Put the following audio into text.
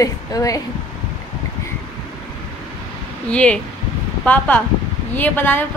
देखते हुए। ये पापा ये बनाने।